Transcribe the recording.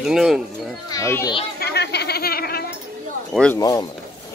Afternoon, man. How you doing? Where's mom at?